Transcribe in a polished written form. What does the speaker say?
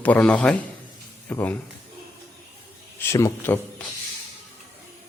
পড়ানো হয় এবং সে মক্তব।